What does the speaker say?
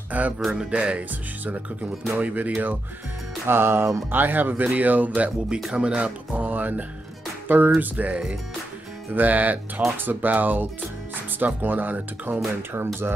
Ever in a day. So she's in a Cooking with Noey video. I have a video that will be coming up on Thursday that talks about some stuff going on in Tacoma in terms